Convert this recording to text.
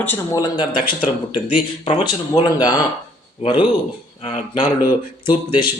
ప్రవచన మూలంగా నక్షత్రం పుట్టింది. ప్రవచన మూలంగా వారు జ్ఞానులు తూర్పు దేశం.